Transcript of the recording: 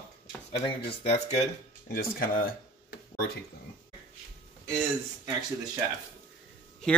I think just that's good, and just kind of rotate them. Is actually the chef. Here.